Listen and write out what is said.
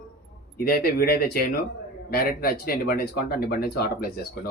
ఇదైతే వీడైతే చేయను. డైరెక్ట్ నచ్చిన ఎన్ని బండిల్స్ కొంటే అన్ని bundles order place చేసుకోండి.